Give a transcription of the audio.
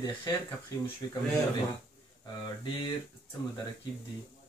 خیر که پښې مو شوې کمزورې، ډېر څه مو درکیب دي.